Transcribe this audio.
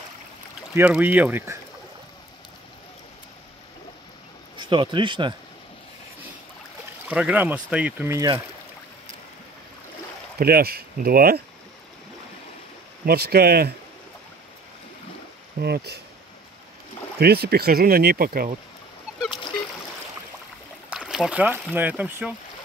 Первый еврик. Что, отлично. Программа стоит у меня. Пляж 2. Морская. Вот. В принципе, хожу на ней пока. Вот. Пока на этом все.